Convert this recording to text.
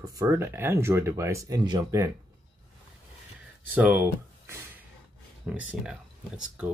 Preferred Android device and jump in. So let me see now. Let's go.